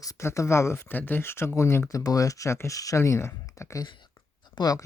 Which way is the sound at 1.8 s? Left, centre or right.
Left.